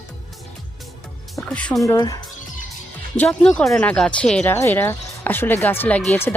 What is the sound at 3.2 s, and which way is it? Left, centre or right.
Speech, centre.